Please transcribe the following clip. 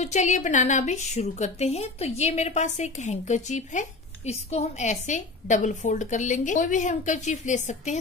तो चलिए बनाना अभी शुरू करते हैं। तो ये मेरे पास एक हैंकरचीफ है, इसको हम ऐसे डबल फोल्ड कर लेंगे। कोई भी हैंकरचीफ ले सकते हैं।